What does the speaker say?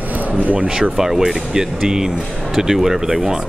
One surefire way to get Dean to do whatever they want.